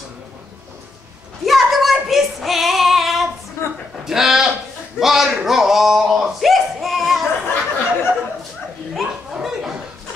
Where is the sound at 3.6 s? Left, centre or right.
Left.